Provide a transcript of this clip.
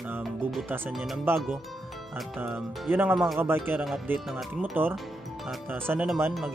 Bubutasan niya ng bago. At yun na nga mga kabiker ang update ng ating motor. At sana naman.